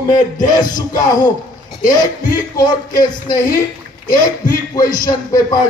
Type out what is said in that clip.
मैं दे चुका हूं, एक भी कोर्ट केस नहीं, एक भी क्वेश्चन पेपर।